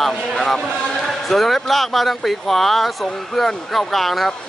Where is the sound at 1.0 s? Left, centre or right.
Centre.